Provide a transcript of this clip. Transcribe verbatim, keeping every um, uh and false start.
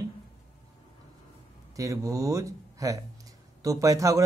त्रिभुज है। तो पाइथागोरस।